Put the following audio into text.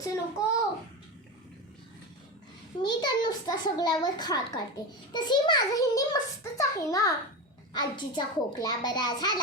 नको. मी तर नुसता सगळ्यावर खाट काढते. तशी माझं हिंदी मस्तच आहे ना. आजीचा खोकला बरा झाला.